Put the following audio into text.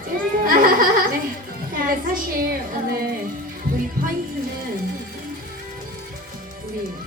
네. 근데 사실 오늘 우리 포인트는 우리.